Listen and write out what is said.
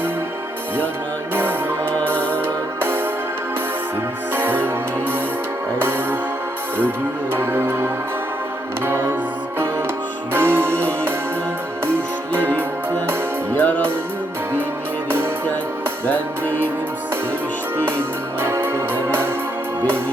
Yana yana. Seni sevmeyi ağır ödüyorum. Vazgeç yüreğimden, düşlerimden, yaralıyım bin yerimden. Ben değilim seviştiğin, affedemem beni.